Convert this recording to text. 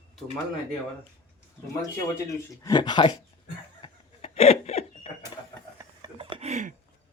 तुम्हाला नाही, देवाला. तुम्हाला शेवटच्या दिवशी. हाय.